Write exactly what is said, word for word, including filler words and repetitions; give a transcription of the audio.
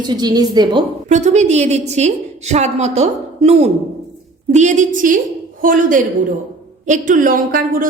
কিছু জিনিস দেব। প্রথমে দিয়ে দিচ্ছি স্বাদ মতো নুন, দিয়ে দিচ্ছি হলুদের গুঁড়ো, একটু লঙ্কার গুঁড়ো।